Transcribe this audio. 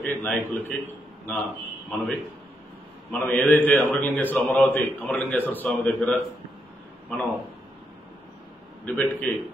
నాయకులకి నా మనవి, మనం ఏదైతే అమరలింగేశ్వర అమరావతి అమరలింగేశ్వర స్వామి దగ్గర మనం డిబేట్కి